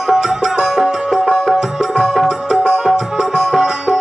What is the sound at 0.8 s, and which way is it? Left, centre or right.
Music, centre.